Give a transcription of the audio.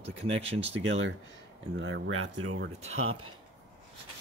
The connections together, and then I wrapped it over the top.